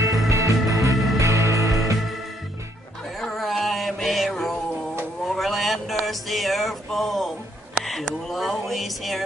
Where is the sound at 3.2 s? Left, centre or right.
Centre.